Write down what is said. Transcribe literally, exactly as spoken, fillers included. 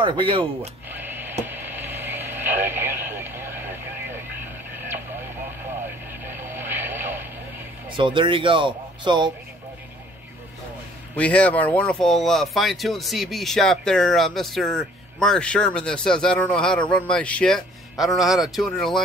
We go. So there you go. So we have our wonderful uh, fine-tuned C B shop there, uh, Mister Mark Sherman, that says, I don't know how to run my shit. I don't know how to tune in a line.